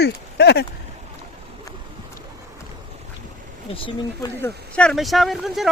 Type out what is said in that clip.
May swimming pool dito. Sir, may shower dun, sir.